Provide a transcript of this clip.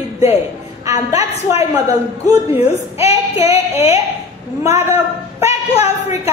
There. And that's why Madam Good News, aka Madam Peku Africa.